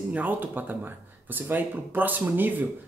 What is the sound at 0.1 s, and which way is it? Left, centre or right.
Speech, right.